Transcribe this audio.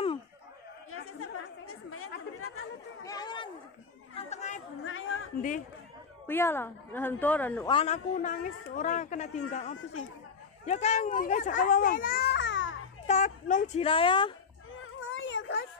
Ya sesuk bareng sembahyang jam pira ta? Ya ayo nang tengah bunga ayo. Endi? 不要了，很多人，anakku nangis ora kena diunggah apa sih? Ya kan munggah jak wong. Tak 弄起来啊。我有口。